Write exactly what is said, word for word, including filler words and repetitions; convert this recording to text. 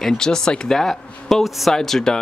And just like that, both sides are done.